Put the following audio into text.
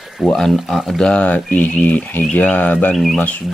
wa an a'daihi hijaban.